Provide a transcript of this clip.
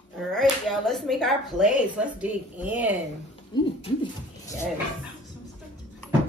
All right, y'all, let's make our plates. Let's dig in. Yes.